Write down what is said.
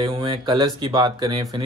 हुए हैं। कलर्स की बात करें, फिनिश।